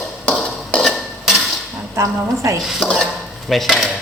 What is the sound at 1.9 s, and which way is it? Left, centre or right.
Speech, right.